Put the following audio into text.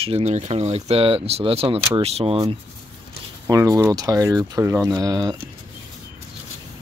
It in there kind of like that. And so that's on the first one. Want it a little tighter, put it on that.